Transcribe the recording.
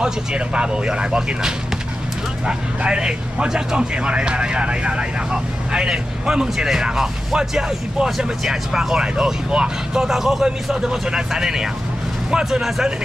我就一个200无要来，无要紧啦。来来咧，我遮讲者吼，来啦来啦来啦来啦吼，来咧，我问一个啦吼，我遮鱼脯啥物食100块来倒鱼脯，土豆苦过米素汤我剩来三个尔，我剩来三个。